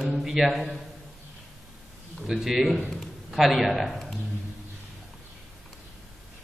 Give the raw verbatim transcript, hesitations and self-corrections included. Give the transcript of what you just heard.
नहीं दिया है तो जे खाली आ रहा है।